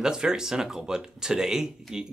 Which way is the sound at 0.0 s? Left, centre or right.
Centre.